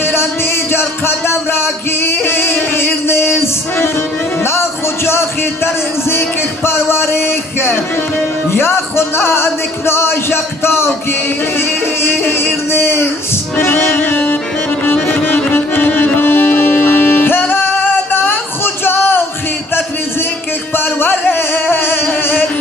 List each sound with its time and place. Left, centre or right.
0.0 s music: left
5.0 s music: left
18.1 s a sound: left
20.7 s music: left